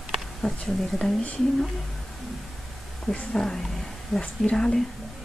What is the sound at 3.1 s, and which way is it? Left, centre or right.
Speech, centre.